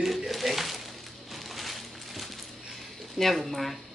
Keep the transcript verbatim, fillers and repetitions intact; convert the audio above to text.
Good, eh? Never mind.